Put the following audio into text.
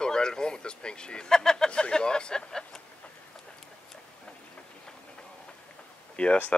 Feel right at home with this pink sheet. This thing's awesome. Yes,